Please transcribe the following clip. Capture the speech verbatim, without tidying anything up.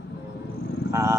Ka.